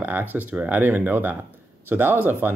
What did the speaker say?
Access to it. I didn't even know that. So that was a fun